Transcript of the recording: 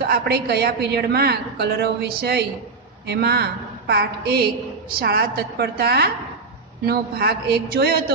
તો આપણે ગયા પીરિયડમાં કલરવ વિષય, એમાં પાઠ 1 શાળા તત્પરતાનો ભાગ 1 જોયો હતો.